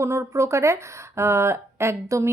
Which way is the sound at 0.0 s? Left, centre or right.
Right.